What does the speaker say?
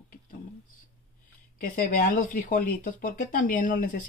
Un poquito más. Que se vean los frijolitos porque también los necesito.